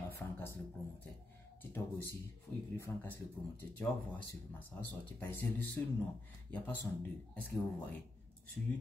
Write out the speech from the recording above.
Francas le promoteur. TikTok aussi, il faut écrire Francas le promoteur. Tu vas voir seulement, ça va sortir. Parce que c'est le seul nom. Il n'y a pas son deux. Est-ce que vous voyez? Sur